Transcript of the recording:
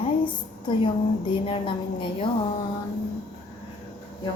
Guys, ito yung dinner namin ngayon. Yung